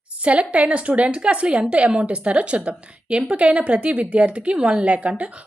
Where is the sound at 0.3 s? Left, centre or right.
Right.